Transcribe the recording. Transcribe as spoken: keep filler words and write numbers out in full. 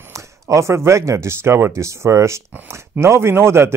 Alfred Wegener discovered this first. Now we know that